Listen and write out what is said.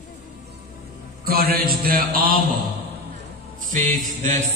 Courage their armor, faith their